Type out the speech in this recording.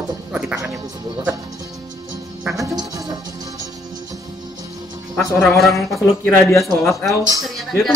Lagi tangannya tuh sebel banget. Tangan cuma Pas orang-orang, pas lo kira dia sholat, El, Ternyata dia tuh.